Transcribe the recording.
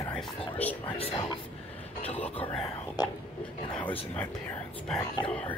And I forced myself to look around, and I was in my parents' backyard.